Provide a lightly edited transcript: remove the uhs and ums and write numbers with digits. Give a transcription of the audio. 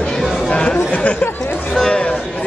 Yeah.